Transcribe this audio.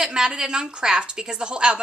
Matted and Unkraft, because the whole album